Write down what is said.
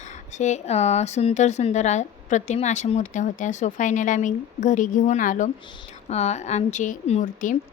असे सुंदर सुंदर प्रतिमा अशा मूर्त्या होत्या. सो फायनल आम्ही घरी घेऊन आलो आमची मूर्ती.